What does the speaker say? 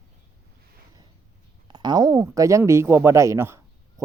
เอ้า ก็ยังดีกว่าบ่ได้เนาะ